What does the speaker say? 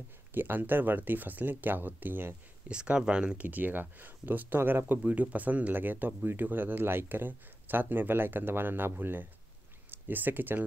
कि अंतर्वर्ती फसलें क्या होती हैं, इसका वर्णन कीजिएगा। दोस्तों अगर आपको वीडियो पसंद लगे तो आप वीडियो को ज़्यादा लाइक करें, साथ में बेल आइकन दबाना ना भूलें, जिससे कि चैनल।